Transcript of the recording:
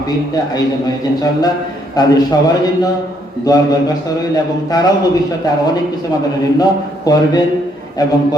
মাহফিলটা আয়োজন হয়েছে ইনশাআল্লাহ। তাদের সবার জন্য দোয়ার দরখাস্ত রইল এবং তারাও ভবিষ্যতে আরো অনেক কিছু মাদ্রাসার জন্য করবেন এবং।